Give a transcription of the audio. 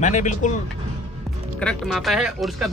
मैंने बिल्कुल करेक्ट मापा है। और इसका।